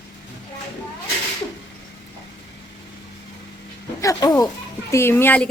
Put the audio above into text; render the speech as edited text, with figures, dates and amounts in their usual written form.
हो, ती मी आली.